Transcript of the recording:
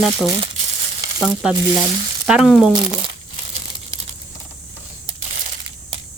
Na to, pang pablad. Parang munggo.